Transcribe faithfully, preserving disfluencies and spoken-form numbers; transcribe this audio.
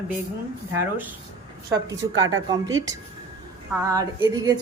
বেগুন, ঢ্যাঁড়স সব কিছু কাটা কমপ্লিট। আর এদিকে।